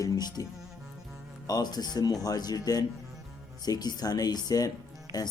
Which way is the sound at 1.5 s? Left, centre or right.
Left.